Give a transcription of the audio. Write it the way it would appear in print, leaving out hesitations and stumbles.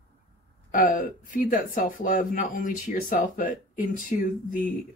Feed that self-love not only to yourself, but into the